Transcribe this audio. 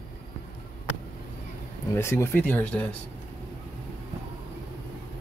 And let's see what 50 hertz does.